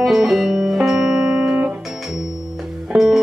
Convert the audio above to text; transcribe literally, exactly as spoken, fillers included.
(no speech)